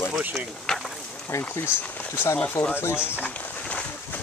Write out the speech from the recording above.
Pushing. Wayne, please, could you sign my photo, please?